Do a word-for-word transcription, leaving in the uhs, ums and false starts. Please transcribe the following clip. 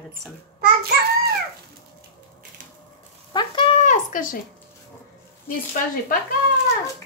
Пока! Пока, скажи. Лиз, скажи, пока!